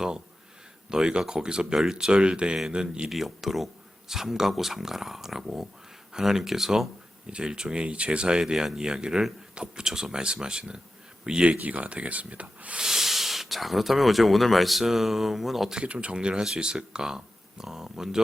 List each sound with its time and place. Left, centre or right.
0.9 s speech: centre
3.1 s speech: centre
7.3 s speech: centre
12.8 s speech: centre
15.7 s speech: right